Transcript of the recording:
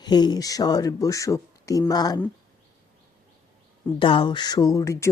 হে সর্বশক্তিমান, দাও শৌর্য।